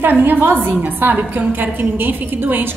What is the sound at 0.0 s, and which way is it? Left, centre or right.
A woman's voice, right.